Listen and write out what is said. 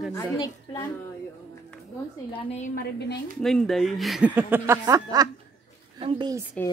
Snake plant. Doon sila na yung Maribineng. Ninday. Ang basil.